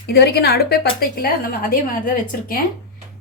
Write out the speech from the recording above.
இது வரைக்கும் நான் அடுப்பே பற்ற வைக்கல, அந்த அதே மாதிரி தான் வச்சுருக்கேன்.